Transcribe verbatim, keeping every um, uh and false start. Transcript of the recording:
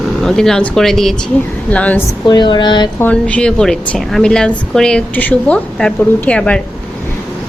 ওদের লাঞ্চ করে দিয়েছি। লাঞ্চ করে ওরা এখন শুয়ে পড়েছে। আমি লাঞ্চ করে একটু শুবো, তারপর উঠে আবার।